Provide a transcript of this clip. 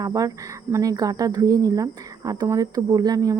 আবার মানে গাটা ধুয়ে নিলাম। আর তোমাদের তো বললামই।